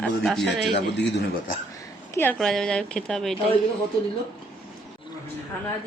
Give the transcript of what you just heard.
দিতে যাচ্ছে, তারপর দিকে ধনে পাতা। কি আর করা যাবে, যাই হোক, খেতে হবে এটাই। কত নিল? ছানা।